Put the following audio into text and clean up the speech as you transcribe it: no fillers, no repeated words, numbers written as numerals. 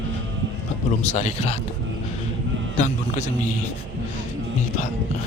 พระบรมสารีริกธาตุ ด้านบนก็จะมี พระ